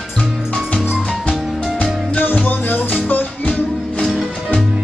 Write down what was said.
No one else but you.